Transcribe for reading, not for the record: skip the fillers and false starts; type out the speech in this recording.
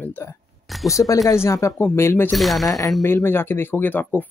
मिलता है। उससे पहले गाइज यहाँ पे आपको मेल में चले जाना है एंड मेल में जाके देखोगे तो आपको